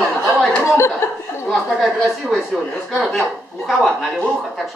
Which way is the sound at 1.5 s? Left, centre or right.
Centre.